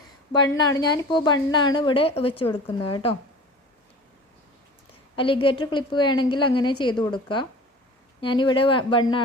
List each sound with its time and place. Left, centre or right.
0.3 s a woman's voice: centre
5.1 s a woman's voice: left